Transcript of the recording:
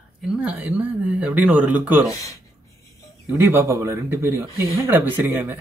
என்ன என்ன இது அப்படின்னு ஒரு லுக் வரும். இப்படி பாப்பா போல ரெண்டு பேரையும், "டேய், என்னங்கடா பேசுறீங்கன்னு.